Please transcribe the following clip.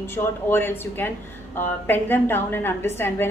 Screenshot, or else you can pen them down and understand. When